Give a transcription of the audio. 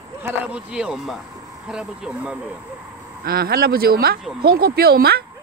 할아버지의 엄마. 할아버지 엄마묘야. 아, 할아버지 엄마? 할아버지 엄마. 홍코표 엄마?